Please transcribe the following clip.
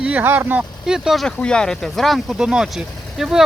її гарно і теж хуярите зранку до ночі. І ви.